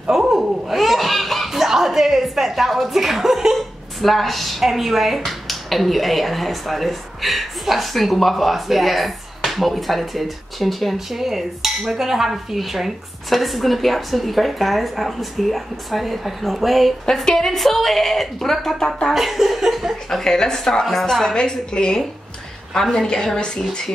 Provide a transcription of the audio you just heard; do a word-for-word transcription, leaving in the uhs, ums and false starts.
Oh, okay. I didn't expect that one to come in. Slash M U A. M U A and hairstylist. Slash single mother. So yes. Yeah, multi-talented. Chin chin. Cheers. We're gonna have a few drinks. So this is gonna be absolutely great, guys. I honestly, I'm excited. I cannot wait. Let's get into it. Okay, let's start now. Start. So basically, I'm gonna get Harisi to